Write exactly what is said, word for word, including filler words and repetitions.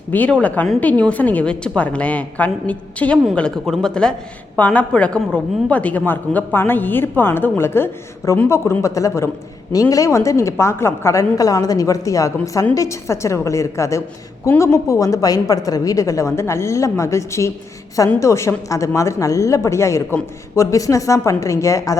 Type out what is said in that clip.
பீரோவில் கண்டினியூஸாக நீங்கள் வச்சு பாருங்களேன், கண் நிச்சயம் உங்களுக்கு குடும்பத்தில் பணப்புழக்கம் ரொம்ப அதிகமாக இருக்குங்க. பண ஈர்ப்பானது உங்களுக்கு ரொம்ப குடும்பத்தில் வரும். நீங்களே வந்து நீங்கள் பார்க்கலாம், கடன்களானது நிவர்த்தி ஆகும், சண்டை சச்சரவுகள் இருக்காது. குங்குமப்பூ வந்து பயன்படுத்துகிற வீடுகளில் வந்து நல்ல மகிழ்ச்சி, சந்தோஷம், அது மாதிரி நல்லபடியாக இருக்கும். ஒரு பிஸ்னஸ் தான் பண்ணுறீங்க, அதை.